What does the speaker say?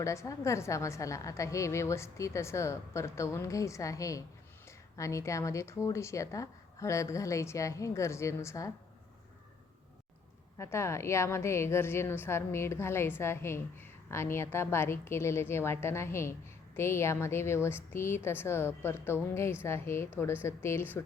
थोडासा घरचा मसाला. आता हे व्यवस्थित असं परतवून घ्यायचं आहे आणि त्यामध्ये थोडीशी आता हळद घालायची आहे गरजेनुसार. आता यामध्ये गरजेनुसार मीठ घालायचं आहे आणि आता बारीक केलेलं जे वाटण आहे ते यामध्ये व्यवस्थित असं परतवून घ्यायचं आहे. थोडंसं तेल.